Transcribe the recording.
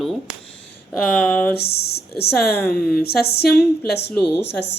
సస్యం ప్లస్లు.